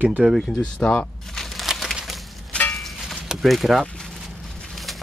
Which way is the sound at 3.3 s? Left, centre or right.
Centre.